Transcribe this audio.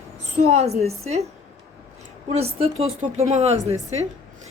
Su haznesi. Burası da toz toplama haznesi.